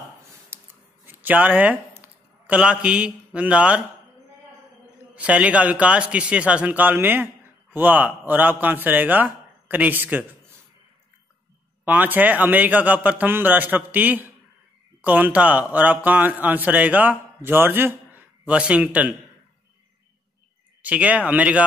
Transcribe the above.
4 है, कला की गंधार शैली का विकास किसके शासनकाल में हुआ? और आपका आंसर रहेगा कनिष्क। 5 है, अमेरिका का प्रथम राष्ट्रपति कौन था? और आपका आंसर रहेगा जॉर्ज वाशिंगटन। ठीक है, अमेरिका।